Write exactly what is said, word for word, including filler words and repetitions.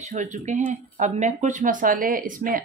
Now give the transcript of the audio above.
हो चुके हैं। अब मैं कुछ मसाले इसमें।